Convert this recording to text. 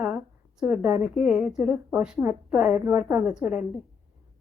చూడ్డానికి చూడు వర్షం ఎట్లా పడుతుందో చూడండి.